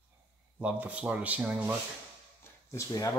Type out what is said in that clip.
Love the floor to ceiling look. This we have.